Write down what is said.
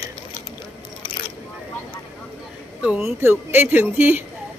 ถึงที่